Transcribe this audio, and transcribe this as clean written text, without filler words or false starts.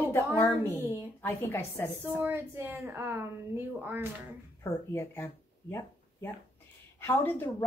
The army. I think I said it. Swords and new armor. Yep. How did the